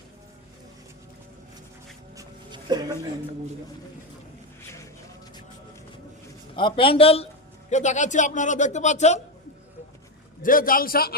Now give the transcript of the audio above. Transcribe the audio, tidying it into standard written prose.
প্যান্ডেলকে দেখাচ্ছি, আপনারা দেখতে পাচ্ছেন যে জালসা।